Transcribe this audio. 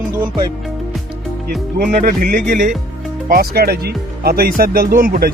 दोन पाईप, हे दोन नट ढिल्ले गेले, पास काढायची. आता ही सध्याला 2 फुटाची.